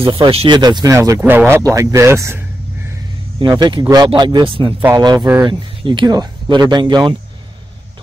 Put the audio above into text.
Is the first year that it's been able to grow up like this. You know, if it could grow up like this and then fall over and you get a litter bank going.